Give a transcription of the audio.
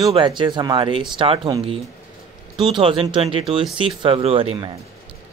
New batches हमारे start होंगी 2022 इसी फरवरी में।